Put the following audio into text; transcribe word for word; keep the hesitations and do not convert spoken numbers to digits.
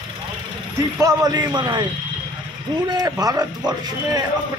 दीपावली मनाएं। पूरे भारतवर्ष में अपने।